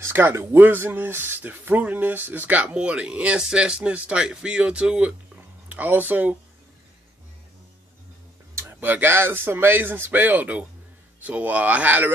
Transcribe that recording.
It's got the woodiness, the fruitiness. It's got more of the incense type feel to it also. But guys, it's an amazing spell though. So I highly